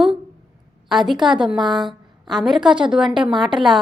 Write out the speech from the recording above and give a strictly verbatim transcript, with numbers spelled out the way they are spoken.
అది కాదమ్మా, అమెరికా చదువు అంటే మాటలా?